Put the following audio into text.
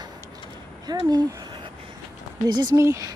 Here me. This is me.